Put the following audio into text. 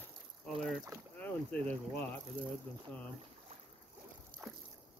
Well, there, I wouldn't say there's a lot, but there has been some.